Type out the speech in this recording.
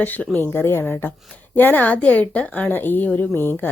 Special മീൻകറിയാണ് കേട്ടോ. ഞാൻ ആദ്യമായിട്ട് ആണ് ഈ ഒരു മീൻ കറി.